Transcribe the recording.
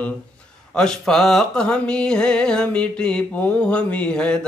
अशफाक हमी है, हमी टीपू हमी है।